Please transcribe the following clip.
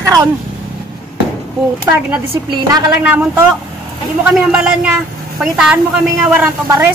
Karon. Puta, ginadisiplina ka lang namon to. Hindi mo kami hambalan nga pangitaan mo kami nga warrant of arrest.